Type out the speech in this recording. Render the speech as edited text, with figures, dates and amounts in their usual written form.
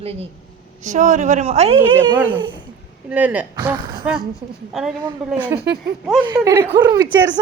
ഷോറി പറയുമ്പോ ഇല്ല ഇല്ല, മുണ്ടില്ല ഞാൻ. കുറുമിച്ചേര്.